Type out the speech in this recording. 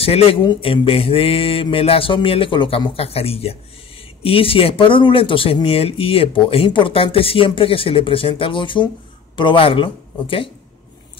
Elegún, en vez de melaza o miel le colocamos cascarilla. Y si es para Orula, entonces miel y epo. Es importante siempre que se le presenta algo Ochun probarlo, ¿ok?